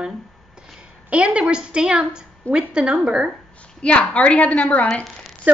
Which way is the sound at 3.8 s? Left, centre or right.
Left.